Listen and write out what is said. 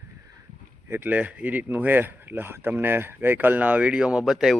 એટલે એ રીતનું છે. એટલે તમને ગઈકાલના વિડીયોમાં બતાવ્યું.